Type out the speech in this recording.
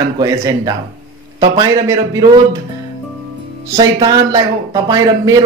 को एजेन्डा हो। तपाईँ र मेरो विरोध शैतानलाई हो। तपाईँ र मेरो।